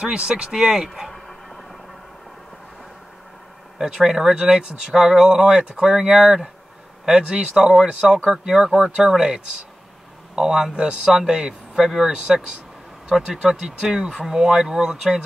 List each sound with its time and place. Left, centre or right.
0.0 s speech: right
1.1 s a sound: centre
3.7 s speech: centre